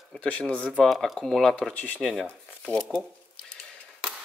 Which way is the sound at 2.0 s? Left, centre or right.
Centre.